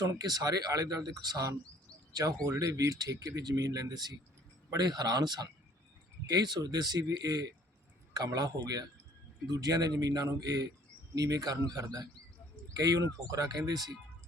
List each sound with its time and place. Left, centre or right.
0.0 s speech: right